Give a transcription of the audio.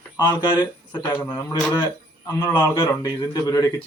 ആൾക്കാർ സെറ്റാക്കുന്നത്. നമ്മുടെ ഇവിടെ അങ്ങനെയുള്ള ആൾക്കാരുണ്ട് ഇതിന്റെ പരിപാടിയൊക്കെ.